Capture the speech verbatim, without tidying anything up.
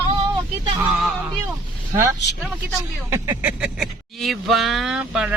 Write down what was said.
Oo, makita mo ang view. Ha? Pero makita ang view. Diba? Para.